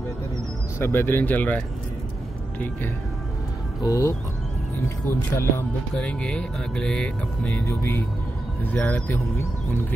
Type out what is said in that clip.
सब बेहतरीन चल रहा है, ठीक है। तो इनको इंशाल्लाह हम बुक करेंगे अगले अपने जो भी ज़ियारतें होंगी उनके।